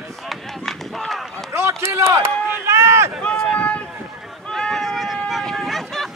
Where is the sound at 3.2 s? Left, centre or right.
Centre.